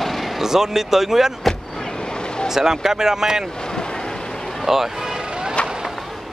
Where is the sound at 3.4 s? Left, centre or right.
Left.